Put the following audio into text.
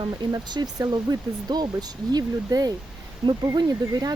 І навчився ловити здобич, їв людей. Ми повинні довіряти.